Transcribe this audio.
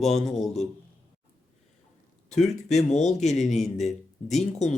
Kurbanı oldu. Türk ve Moğol geleneğinde din konusu.